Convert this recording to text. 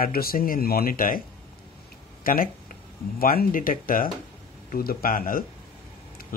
Addressing in Monitai, connect one detector to the panel.